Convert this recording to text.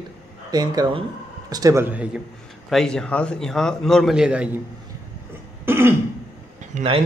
10 के around stable रहेगी। Price यहाँ से यहाँ नॉर्मली आ जाएगी। 9।